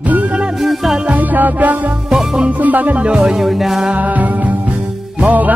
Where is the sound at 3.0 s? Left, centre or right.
Right.